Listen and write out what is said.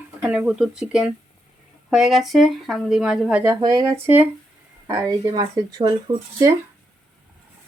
এখানে ভুতুর চিকেন হয়ে গেছে, আমুদি মাছ ভাজা হয়ে গেছে, আর এই যে মাছের ঝোল ফুটছে।